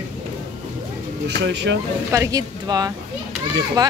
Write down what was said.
И что еще? Паргит 2. Где?